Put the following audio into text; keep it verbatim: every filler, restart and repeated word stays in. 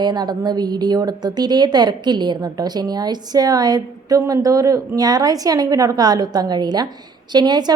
നടന്ന് വീഡിയോ എടുത്ത് തീരെ തിരക്കില്ലായിരുന്നു കേട്ടോ. ശനിയാഴ്ച ആയിട്ടും എന്തോ ഒരു, ഞായറാഴ്ചയാണെങ്കിൽ പിന്നെ അവിടെ കാലുകുത്താൻ കഴിയില്ല. ശനിയാഴ്ച.